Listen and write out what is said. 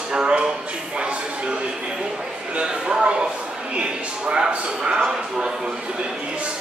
Borough, 2.6 million people. And then the borough of Queens wraps around Brooklyn to the east.